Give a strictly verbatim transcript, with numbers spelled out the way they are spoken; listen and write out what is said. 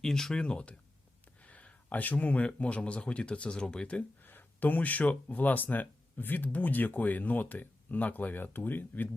Іншої ноти. А чому ми можемо захотіти це зробити? Тому що, власне, від будь-якої ноти на клавіатурі, від